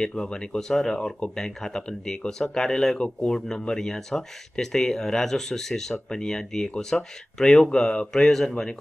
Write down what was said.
डेटमा भनेको छ र अर्को ब्याङ्क खाता पनि दिएको छ। कार्यालयको कोड नम्बर यहाँ छ। त्यस्तै राजस्व शीर्षक पनि यहाँ दिएको छ। प्रयोजन भनेको।